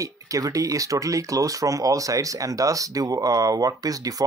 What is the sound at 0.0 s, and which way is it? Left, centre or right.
Speech, right.